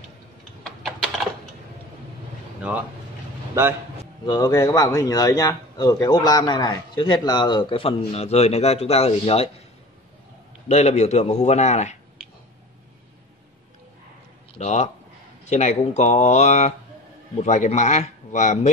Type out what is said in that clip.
Đó. Đây. Rồi ok, các bạn có thể nhìn thấy nhá. Ở cái ốp lam này này, trước hết là ở cái phần rời này ra chúng ta có thể nhớ. Đây là biểu tượng của Husqvarna này. Đó. Trên này cũng có một vài cái mã và.